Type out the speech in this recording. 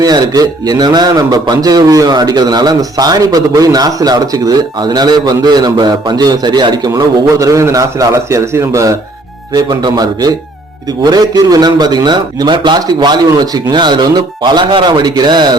இருக்கு. என்னன்னா நம்ம பஞ்சகவ்யம் அடிக்கிறதுனால அந்த சாணி பத்து போய் நாசில அடைச்சிக்குது. அதனாலே வந்து நம்ம பஞ்சகவ்யம் சரியா அடிக்க முடியல. ஒவ்வொரு தடவையும் அந்த நாசில அலசி அலசி நம்ம ஸ்ப்ரே பண்ற மாதிரி இருக்கு. இதுக்கு ஒரே தீர்வு என்னன்னு பாத்தீங்கன்னா, இந்த மாதிரி பிளாஸ்டிக் வாளி ஒன்று வச்சுக்கோங்க. அதுல வந்து பலகாரம் வடிக்கிற